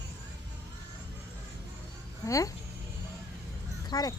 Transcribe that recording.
હે? ખારે.